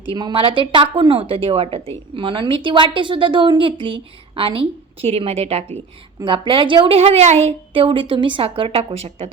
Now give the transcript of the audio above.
मग मला ते टाकून नव्हतं देव वाटत आहे, म्हणून मी ती वाटीसुद्धा धुवून घेतली आणि खिरीमध्ये टाकली. मग आपल्याला जेवढी हवी आहे तेवढी तुम्ही साखर टाकू शकता.